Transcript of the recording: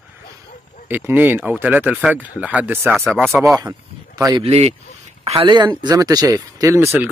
2 أو 3 الفجر لحد الساعة 7 صباحا. طيب ليه؟ حاليا زي ما انت شايف تلمس.